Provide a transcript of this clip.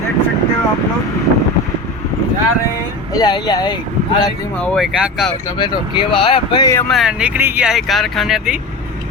देख सकते हो आप लोग जा रहे हैं। અલ્યા અલ્યા, એ ગુજરાતીમાં હોય કાકા, તમે તો કેવા. હે ભાઈ, અમે નીકળી ગયા છે કારખાનેથી.